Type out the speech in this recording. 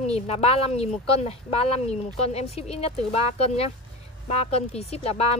Là 35.000 một cân này, 35.000 một cân, em ship ít nhất từ 3 cân nhá. 3 cân thì ship là 30.